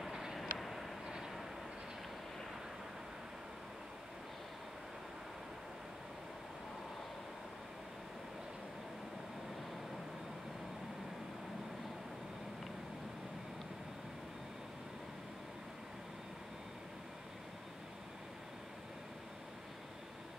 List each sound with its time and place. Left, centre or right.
0.0 s vehicle: centre
0.4 s vehicle: centre
1.0 s vehicle: centre